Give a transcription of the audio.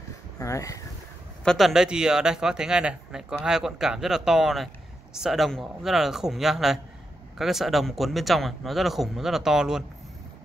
Đấy. Phân tần đây thì ở đây có thấy ngay này, này có hai cuộn cảm rất là to này, sợi đồng cũng rất là khủng nhá. Này, các cái sợi đồng cuốn bên trong này nó rất là khủng, nó rất là to luôn.